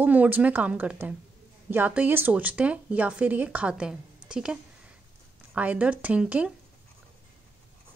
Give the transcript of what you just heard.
Modes में काम करते हैं, या तो ये सोचते हैं या फिर ये खाते हैं, ठीक है, आइदर थिंकिंग।